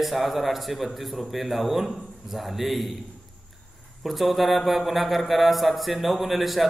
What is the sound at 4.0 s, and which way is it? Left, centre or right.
A man's voice, centre.